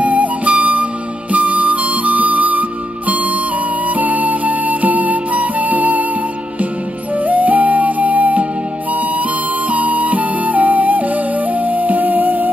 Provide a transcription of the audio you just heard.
(no speech)